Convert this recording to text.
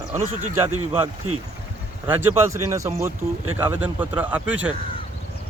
અનુસૂચિત જાતિ વિભાગથી રાજ્યપાલશ્રીને સંબોધતું એક આવેદનપત્ર આપ્યું છે.